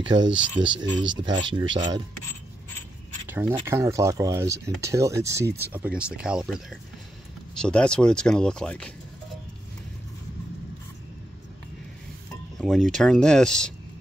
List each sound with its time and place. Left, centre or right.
0.1 s speech: right
0.6 s speech: centre
3.3 s a sound: centre
3.5 s speech: centre
12.5 s music: centre
12.9 s speech: centre